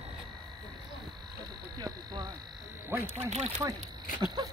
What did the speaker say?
Oi, oi, oi, oi.